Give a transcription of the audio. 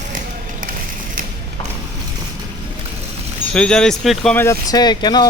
Freezer speed কমে যাচ্ছে কেন?